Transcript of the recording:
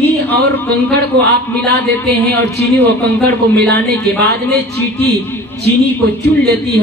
और कंकड़ को आप मिला देते हैं और चीनी और कंकड़ को मिलाने के बाद में चींटी चीनी को चुन लेती है।